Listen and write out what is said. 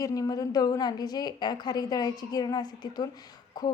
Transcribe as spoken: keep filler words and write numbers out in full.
गिरणीमधून दळून आणली. जे खारीक दळायची गिरण असते तिथून. खूप.